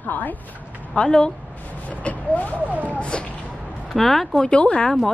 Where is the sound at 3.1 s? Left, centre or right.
Left.